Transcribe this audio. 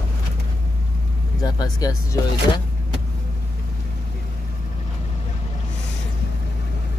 Zapaskasi joyida.